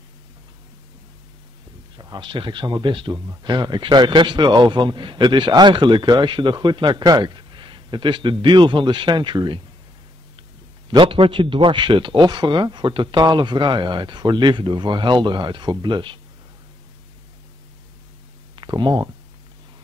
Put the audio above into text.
Ik zou haast zeggen, ik zal mijn best doen. Maar... Ja, ik zei gisteren al van, het is eigenlijk, als je er goed naar kijkt, het is de deal van de century. Dat wat je dwars zit, offeren voor totale vrijheid, voor liefde, voor helderheid, voor bliss. Come on.